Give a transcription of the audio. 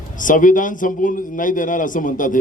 संविधान संपवून नाही देणार असं म्हणतात हे.